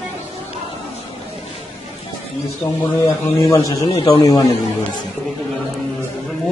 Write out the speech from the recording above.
স্তম্ভ এখন নির্মাণ শেষ হয়নি, এটাও নির্মাণে রয়েছে।